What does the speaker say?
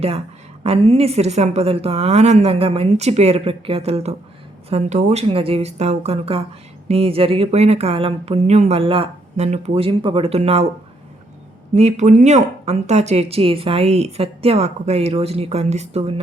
అన్ని సిరి సంపదలతో ఆనందంగా మంచి పేరు ప్రఖ్యాతలతో సంతోషంగా జీవిస్తావు. కనుక నీ జరిగిపోయిన కాలం పుణ్యం వల్ల నన్ను పూజింపబడుతున్నావు. నీ పుణ్యం అంతా చేర్చి సాయి సత్యవాక్కుగా ఈరోజు నీకు అందిస్తూ ఉన్నా.